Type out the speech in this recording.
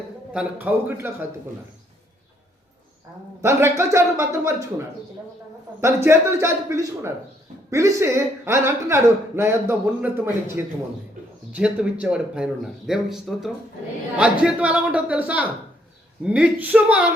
తన కౌగిట్లో హత్తుకున్నాడు, తన రెక్కల చాటు భద్రపరుచుకున్నాడు, తన చేతులు చాచి పిలుచుకున్నాడు. పిలిచి ఆయన అంటున్నాడు, నా యొద్ద ఉన్నతమైన జీతం ఉంది, జీతం ఇచ్చేవాడు పైన ఉన్నాడు. దేవునికి స్తోత్రం. ఆ జీతం ఎలా ఉంటుందో తెలుసా? నిత్యము.